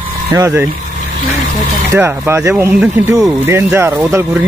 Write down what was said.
बाजै दा बाजैयाबो हमदों खिन्थु देन्जार उदालगुरिनि।